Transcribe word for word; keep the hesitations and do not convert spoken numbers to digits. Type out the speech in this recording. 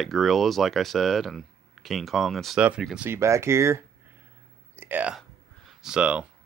Gorillas, like I said, and King Kong and stuff. You can see back here. Yeah. So.